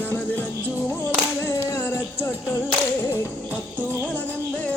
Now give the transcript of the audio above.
അഞ്ചു മുളകെ അരച്ചൊട്ടല്ലേ, 10 മുളകന്റെ.